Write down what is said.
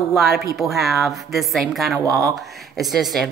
A lot of people have this same kind of wall. It's just a